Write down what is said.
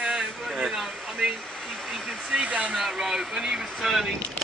Yeah, well, you know, I mean, you can see down that road when he was turning.